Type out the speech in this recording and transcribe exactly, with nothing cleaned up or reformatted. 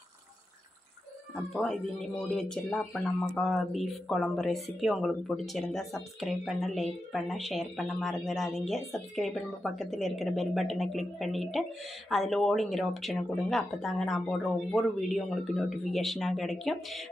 அப்போது இது இனி மூடி வச்சிடலாம். அப்போ நம்ம பீஃப் குழம்பு ரெசிபி உங்களுக்கு பிடிச்சிருந்தா சப்ஸ்கிரைப் பண்ண, லைக் பண்ண, ஷேர் பண்ண மறந்துடாதீங்க. சப்ஸ்கிரைப் பண்ணும்போது பக்கத்தில் இருக்கிற பெல் பட்டனை கிளிக் பண்ணிவிட்டு அதில் ஓலிங்கிற ஆப்ஷனை கொடுங்க. அப்போ தாங்க நான் போடுற ஒவ்வொரு வீடியோ உங்களுக்கு நோட்டிஃபிகேஷனாக கிடைக்கும்.